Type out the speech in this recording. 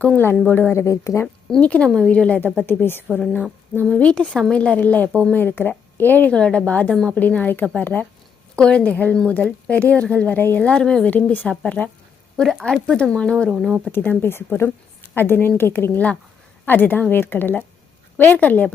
உங்களை அன்போடு வரவேற்கிறேன். இன்றைக்கி நம்ம வீடியோவில் எதை பற்றி பேச போகிறோம்னா, நம்ம வீட்டு சமையலறையில் எப்போவுமே இருக்கிற ஏழைகளோட பாதம் அப்படின்னு அழைக்கப்படுற குழந்தைகள் முதல் பெரியவர்கள் வரை எல்லாருமே விரும்பி சாப்பிட்ற ஒரு அற்புதமான ஒரு உணவை பற்றி தான் பேச போகிறோம். அது என்னன்னு கேட்குறீங்களா? அதுதான் வேர்க்கடலை. வேர்க்கடலையை.